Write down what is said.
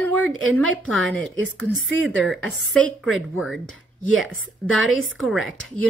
Word in my planet is considered a sacred word. Yes, that is correct. You